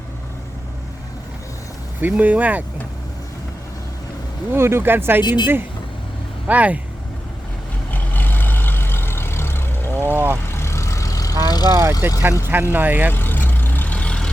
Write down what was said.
ฝีมือมาก อู้ดูการใส่ดินสิ ไป โอ้ ทางก็จะชันๆหน่อยครับ